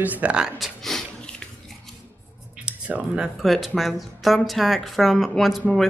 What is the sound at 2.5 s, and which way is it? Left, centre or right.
Speech, centre.